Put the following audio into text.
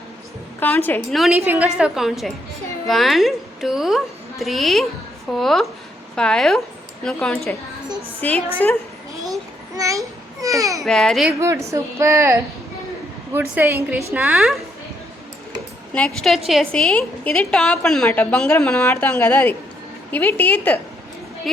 Count చేయి. నువ్వు నీ ఫింగర్స్తో కౌంట్ చేయి. 1, 2, 3, 4, 5. నువ్వు కౌంట్ చేయి. 6. 8, 9, 10. Very good, super, good saying Krishna. Next వచ్చేసి ఇది టాప్ అనమాట. బొంగరం మనం ఆడతాం కదా అది. ఇవి టీత్.